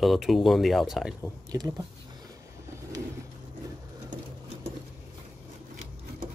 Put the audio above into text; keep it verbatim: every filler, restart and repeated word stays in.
So the two go on the outside. So, quítalo, pa.